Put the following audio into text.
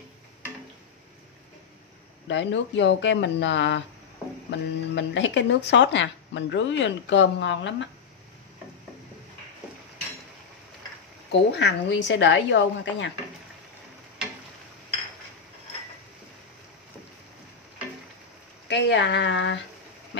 Để nước vô cái mình lấy cái nước sốt nè, mình rưới lên cơm ngon lắm á. Củ hành Nguyên sẽ để vô nha cả nhà. Cái.